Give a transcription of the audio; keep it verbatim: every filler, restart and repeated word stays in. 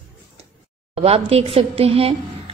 अब आप देख सकते हैं।